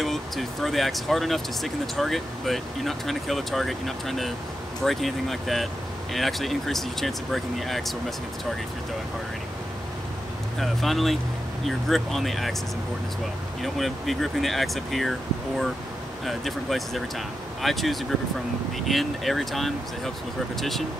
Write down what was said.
Able to throw the axe hard enough to stick in the target, but you're not trying to kill the target, you're not trying to break anything like that, and it actually increases your chance of breaking the axe or messing up the target if you're throwing harder anyway. Finally, your grip on the axe is important as well. You don't want to be gripping the axe up here or different places every time. I choose to grip it from the end every time because it helps with repetition.